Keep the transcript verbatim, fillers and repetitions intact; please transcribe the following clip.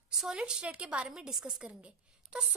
Solid state के बारे में डिस्कस करेंगे। तो।